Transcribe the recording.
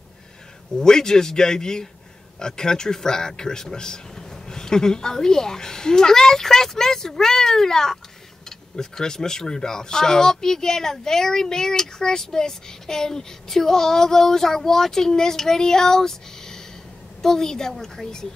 We just gave you a country fried Christmas. Oh, yeah. With Christmas Rudolph. With Christmas Rudolph. So I hope you get a very Merry Christmas, and to all those are watching this videos, believe that we're crazy.